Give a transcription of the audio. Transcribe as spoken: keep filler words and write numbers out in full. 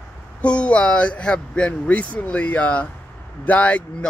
who uh, have been recently uh, diagnosed.